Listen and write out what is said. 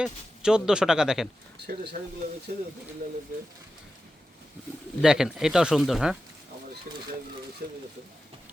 1400 টাকা। দেখেন দেখেন, এটাও সুন্দর। হ্যাঁ।